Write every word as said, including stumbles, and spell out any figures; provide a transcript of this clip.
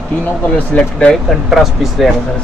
तीनों colour selected है, contrast piece रहेगा सर।